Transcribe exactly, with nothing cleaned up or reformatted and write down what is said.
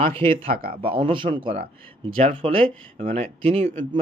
খেয়ে থাকা বা অনশন করা, যার ফলে মানে তিনি।